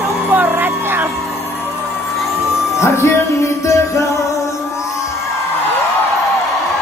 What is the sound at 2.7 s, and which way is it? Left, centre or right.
Music, left.